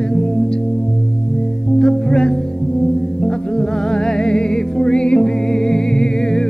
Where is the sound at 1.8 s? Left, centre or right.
Centre.